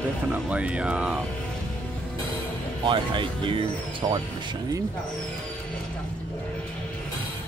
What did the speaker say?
Definitely I hate you type machine.